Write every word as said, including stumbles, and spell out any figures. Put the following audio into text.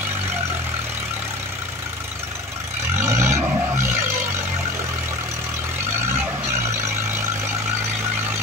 (no speech)